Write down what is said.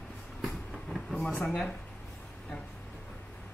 Pemasangan yang.